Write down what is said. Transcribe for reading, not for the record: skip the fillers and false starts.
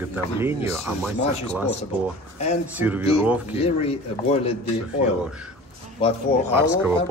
Приготовлению, а мастер-класс по сервировке софиош бухарского.